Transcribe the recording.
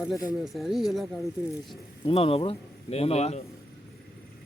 వస్తాయని ఎలా అడుగుతుంది. ఉన్నావు నువ్వు అప్పుడు? ఉన్నావా?